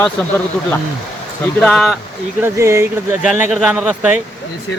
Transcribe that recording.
संपर्क तुटला. इकडं जे इकडं जालन्याकडे जाणार रस्ता आहे.